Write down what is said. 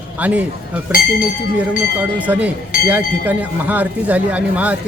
आणि प्रतिमेची मिरवणूक काढून सने या ठिकाणी महाआरती झाली आणि महाआरती.